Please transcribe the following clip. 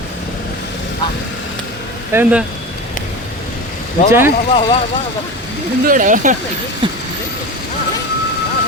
എന്താ? എന്തുവാടാ?